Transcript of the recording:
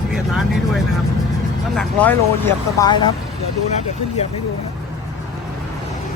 เพจร้านนี้ด้วยนะครับ น้ำหนัก100 โลเหยียบสบายนะครับ เดี๋ยวดูนะครับ เดี๋ยวขึ้นเหยียบให้ดูนะครับ